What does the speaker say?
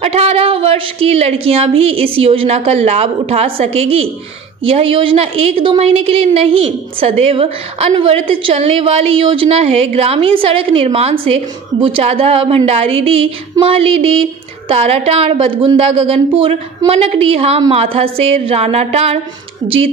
18 वर्ष की लड़कियां भी इस योजना का लाभ उठा सकेगी। यह योजना 1-2 महीने के लिए नहीं, सदैव अनवरत चलने वाली योजना है। ग्रामीण सड़क निर्माण से बुचादा, भंडारीडीह, महलीडीह, ताराटांड़, बदगुंदा, गगनपुर, मनकडीहा, माथासेर, रानाटांड़, जीत।